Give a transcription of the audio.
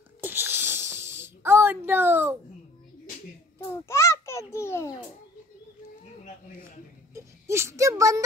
Oh no! तो क्या कर दिए हो? इससे बंदा।